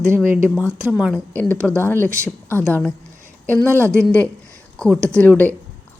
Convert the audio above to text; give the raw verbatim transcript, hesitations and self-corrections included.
അതിനു വേണ്ടി മാത്രമാണ് എന്റെ പ്രധാന ലക്ഷ്യം അതാണ്. എന്നാൽ അതിന്റെ കൂട്ടത്തിലൂടെ.